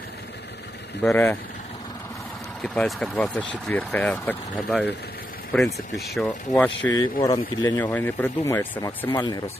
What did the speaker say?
Бере китайська 24. Я так гадаю, в принципі, що важчої оранки для нього і не придумаєш, це максимальний розхід.